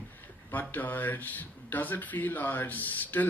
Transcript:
But does it feel still?